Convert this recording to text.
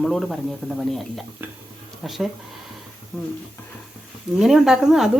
നമ്മളോട് പറഞ്ഞേക്കുന്ന പണിയല്ല. പക്ഷേ ഇങ്ങനെ ഉണ്ടാക്കുന്നത് അതും.